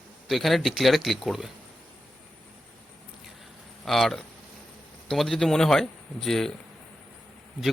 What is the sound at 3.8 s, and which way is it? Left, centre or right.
Speech, centre.